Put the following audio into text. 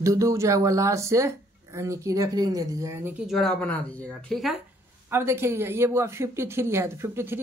दो दो जो है वह लास्ट से यानी कि रेकरिंग दे दीजिएगा, यानी कि जोड़ा बना दीजिएगा, ठीक है। अब देखिए ये हुआ 53 है, तो 53।